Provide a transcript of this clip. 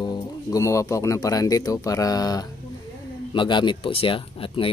Gumawa po ako ng paraan dito para magamit po siya at ngayon.